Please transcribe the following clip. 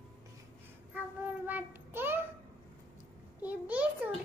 அப்புறம் வந்துட்டு இப்படி.